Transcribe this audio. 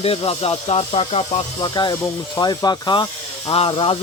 রাজা 4 পাখা, 5 পাখা এবং 6 পাখা। আর রাজু।